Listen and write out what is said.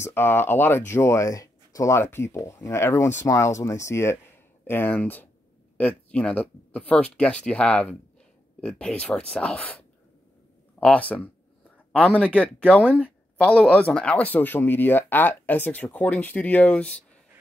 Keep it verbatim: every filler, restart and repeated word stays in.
Uh, a lot of joy to a lot of people. You know, everyone smiles when they see it, and it, you know, the, the first guest you have, it pays for itself. Awesome. I'm gonna get going. Follow us on our social media at Essex Recording Studios.